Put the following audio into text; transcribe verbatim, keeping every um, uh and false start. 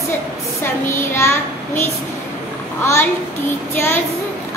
Samira Miss, all teachers.